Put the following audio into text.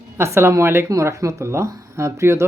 আসসালামু আলাইকুম রহমতুল্লাহ। প্রিয়।